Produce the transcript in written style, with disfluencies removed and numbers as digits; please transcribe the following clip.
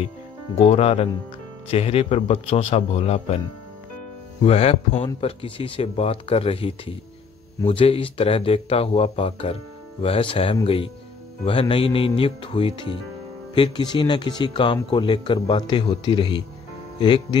गोरा रंग, चेहरे पर बच्चों सा भोलापन। वह फोन पर किसी से बात कर रही थी। मुझे इस तरह देखता हुआ पाकर वह सहम गई। वह नई नई नियुक्त हुई थी। फिर किसी न किसी काम को लेकर बातें होती रही। एक दिन।